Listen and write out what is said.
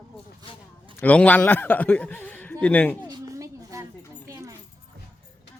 หลงวันแล้ว พี่หนึ่ง ดินมันไม่ถึงกันต้องแก้ใหม่